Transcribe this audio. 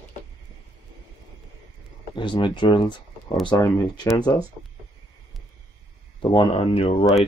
Here's my drills, or sorry, my chainsaws. The one on your right.